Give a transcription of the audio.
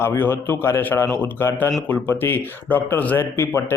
આવ્યું હતું. કાર્યશાળાનું ઉદ્ઘાટન કુલપતિ ડોક્ટર ZP Patel.